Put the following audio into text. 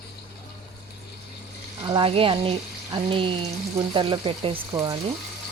అలాగే అన్ని గుంతల్లో పెట్టేసుకోవాలి.